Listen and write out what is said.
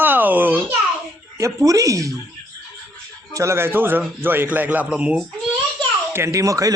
એ પૂરી. ચલો ગાઈસ, તો છે જો એકલા એકલા આપણો મું કેન્ટીનમાં ખાઈ.